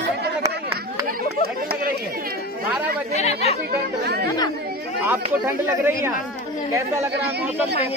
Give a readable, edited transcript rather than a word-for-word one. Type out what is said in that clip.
ठंड लग रही है? ठंड लग रही है। 12 बजे हैं, फिर भी ठंड लग रही है। आपको ठंड लग रही है? कैसा लग रहा है मौसम?